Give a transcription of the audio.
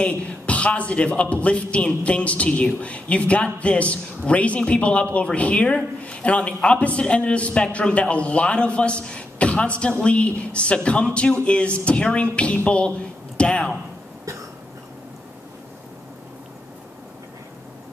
Positive, uplifting things to you. You've got this raising people up over here, and on the opposite end of the spectrum that a lot of us constantly succumb to is tearing people down.